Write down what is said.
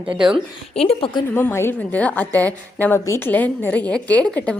வந்ததும் இந்த பக்கம் நம்ம மயில் வந்து அத்தை நம்ம வீட்டில் நிறைய கேடு கெட்டவங்க.